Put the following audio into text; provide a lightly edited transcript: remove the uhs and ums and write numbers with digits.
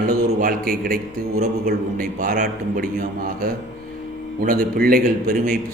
நல்லதொரு வாழ்க்கை கிடைத்து உறவுகள் உன்னை பாராட்டும்படியுமாக உனது பிள்ளைகள் பெருமை.